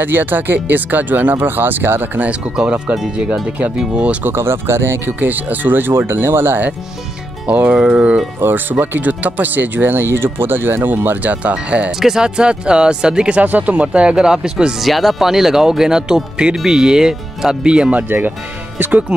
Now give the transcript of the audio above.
दिया था कि इसका जो है ना बड़ा ख़ास ख्याल रखना है, इसको कवर अप कर दीजिएगा। देखिए अभी वो उसको कवर अप कर रहे हैं क्योंकि सूरज वो ढलने वाला है और सुबह की जो तपश से जो है ना ये जो पौधा जो है ना वो मर जाता है। इसके साथ साथ सर्दी के साथ साथ तो मरता है। अगर आप इसको ज़्यादा पानी लगाओगे ना तो फिर भी ये तब भी ये मर जाएगा। इसको एक